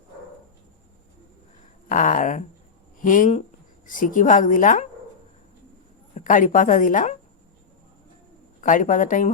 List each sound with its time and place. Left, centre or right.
1.9 s a woman's voice: left
6.1 s a woman's voice: left
8.6 s a woman's voice: left